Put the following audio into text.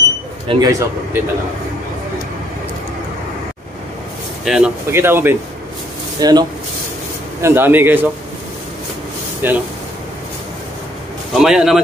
Yan guys, oh, konti na lang. Ayan oh. Pakita mo, Ben. Ayan oh. Ayan, dami guys oh. Ayan oh. Mamaya naman.